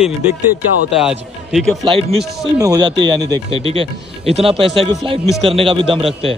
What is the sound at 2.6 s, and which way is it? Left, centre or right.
Speech, centre.